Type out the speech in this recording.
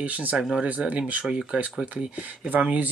I've noticed, let me show you guys quickly. If I'm using